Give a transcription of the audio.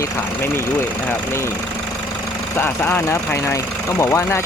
มีขาดไม่มียุ่ยนะครับนี่ สะอาดสะอ้านนะภายในต้องบอกว่าน่า